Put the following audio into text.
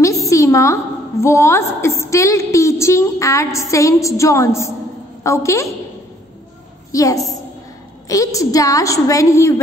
Miss Seema was still teaching at St. John's. Okay? Yes. It dash when he